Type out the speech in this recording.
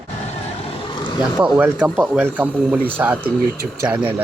Yan po, welcome po muli sa ating YouTube channel.